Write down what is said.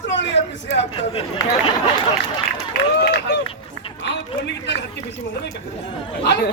ದ್ರೋಳಿಯ ಬಿಸಿ ಆಗ್ತದೆ. ನಾವು ಕಣ್ಣಿಗಿದ್ದಾಗ ಹತ್ತಿ ಬಿಸಿ ಮಾಡಬೇಕಾಗ್ತದೆ.